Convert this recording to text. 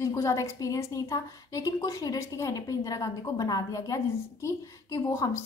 जिनको ज़्यादा एक्सपीरियंस नहीं था, लेकिन कुछ लीडर्स के कहने पे इंदिरा गांधी को बना दिया गया जिसकी कि वो हम।